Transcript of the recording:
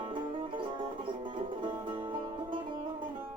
(no speech)